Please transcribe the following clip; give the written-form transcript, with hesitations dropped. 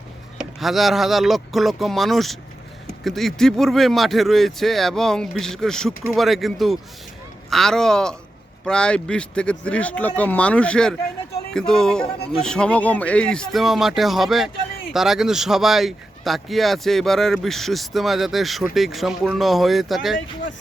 হাজার হাজার লক্ষ লক্ষ মানুষ কিন্তু ইতিপূর্বে মাঠে রয়েছে এবং বিশেষ করে শুক্রবারে কিন্তু আরও প্রায় 20 থেকে 30 লক্ষ মানুষের কিন্তু সমাগম এই ইজতেমা মাঠে হবে। তারা কিন্তু সবাই তাকিয়ে আছে এবারের বিশ্ব ইজতেমা যাতে সঠিক সম্পূর্ণ হয়ে থাকে।